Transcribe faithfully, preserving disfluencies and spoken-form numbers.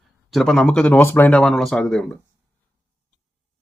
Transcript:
ചിലപ്പോൾ നമുക്കത് nose blind ആവാനുള്ള സാധ്യതയുണ്ട്.